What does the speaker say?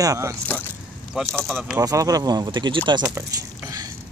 Rapaz. Pode falar palavrão. Pode falar palavrão, vou ter que editar essa parte.